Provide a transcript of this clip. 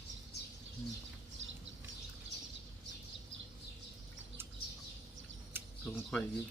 Thùng khuay.